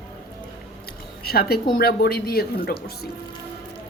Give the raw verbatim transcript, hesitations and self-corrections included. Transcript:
সাথে কুমড়া বড়ি দিয়ে ঘন্ট করছি।